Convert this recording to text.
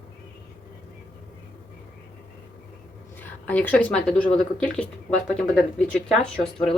А якщо візьмете дуже велику кількість, у вас потім буде відчуття, що створилося.